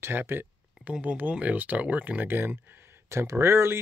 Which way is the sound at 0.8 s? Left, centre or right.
Centre.